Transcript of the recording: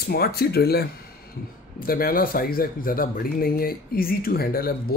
Smart सी drill है, दरमियाना size है, कोई ज़्यादा बड़ी नहीं है, easy to handle है।